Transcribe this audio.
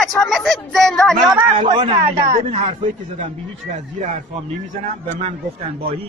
بچه‌ها مثل زندانیا برخورد کردن. ببین حرفایی که زدم، به هیچ وجه زیر حرفام نمی‌زنم. به من گفتن با هیچ.